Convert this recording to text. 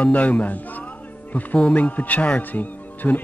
Nomads, performing for charity to an